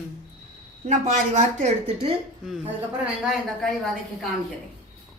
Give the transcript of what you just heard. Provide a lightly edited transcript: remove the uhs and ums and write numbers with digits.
இன்னும் பாதி வறுத்து எடுத்துட்டு அதுக்கப்புறம் வெங்காயம் தக்காளி வதக்கி காமிக்கிறேன்.